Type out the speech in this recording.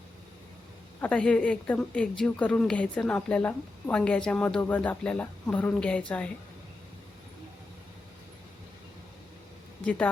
आता हे एकदम एकजीव करून घ्यायचं ना, आपल्याला वांग्याच्या मधोमध आपल्याला भरून घ्यायचं आहे. जिथं.